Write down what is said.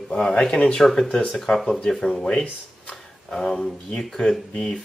I can interpret this a couple of different ways. You could be